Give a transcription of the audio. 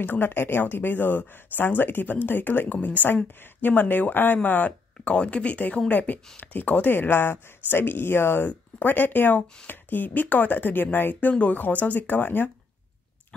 Mình không đặt SL thì bây giờ sáng dậy thì vẫn thấy cái lệnh của mình xanh. Nhưng mà nếu ai mà có cái vị thế không đẹp ý, thì có thể là sẽ bị quét SL. Thì Bitcoin tại thời điểm này tương đối khó giao dịch các bạn nhé.